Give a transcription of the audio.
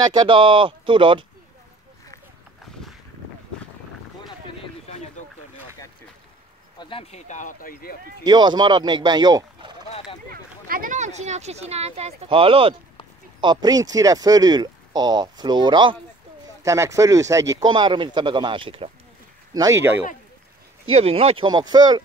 Neked a... tudod? Holnap jön édesanyja doktornő a kettő. Az nem sétálhat a izé, a kicsi. Jó, az marad még benn, jó. Hát de Noncsinak se csinálta ezt a... Hallod? A princire fölül a Flóra, te meg fölülsz egyik Komáromira, te meg a másikra. Na így a jó. Jövünk nagy homok föl.